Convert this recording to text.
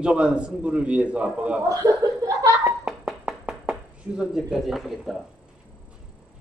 공정한 승부를 위해서 아빠가 슈선제까지 해주겠다.